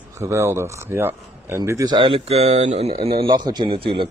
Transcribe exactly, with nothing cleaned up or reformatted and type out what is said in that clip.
Geweldig, ja. En dit is eigenlijk uh, een, een, een lachertje natuurlijk.